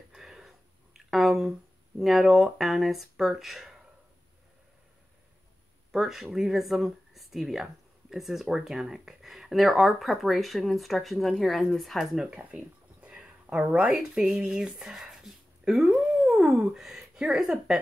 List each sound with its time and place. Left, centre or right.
0.1 s sniff: centre
0.9 s a sound: centre
2.0 s speech: centre
5.9 s speech: centre
12.3 s a sound: centre
16.7 s speech: centre